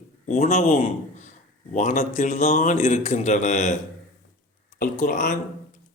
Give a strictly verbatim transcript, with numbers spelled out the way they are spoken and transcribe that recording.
உணவும் வானத்தில்தான் இருக்கின்றன. அல் குர்ஆன்.